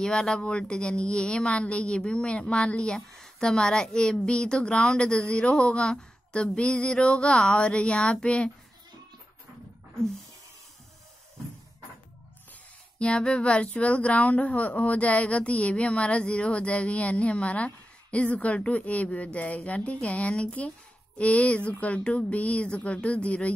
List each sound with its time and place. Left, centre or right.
0.0 s a woman's voice: centre
13.0 s a woman's voice: centre